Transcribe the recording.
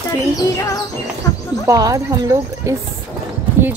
बाद हम लोग इस ये।